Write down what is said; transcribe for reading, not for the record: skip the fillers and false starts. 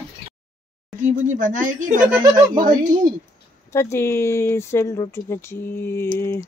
ད་དེ་སེལ་རོ་ཊི་ག་ཅི།